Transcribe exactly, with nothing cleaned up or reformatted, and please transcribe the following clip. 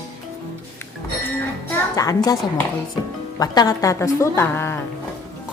자, 앉아서 먹어, 이제. 왔다 갔다 하다 쏟아.